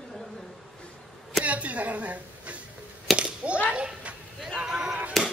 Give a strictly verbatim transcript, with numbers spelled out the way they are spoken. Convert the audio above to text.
やっていいだからね。お。